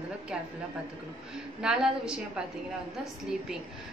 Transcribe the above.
அளவுக்கு கேர்ஃபுல்லாக பார்த்துக்கணும். நாலாவது விஷயம் பார்த்தீங்கன்னா வந்து ஸ்லீப்பிங்.